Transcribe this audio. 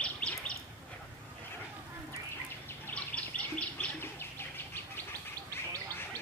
(no speech)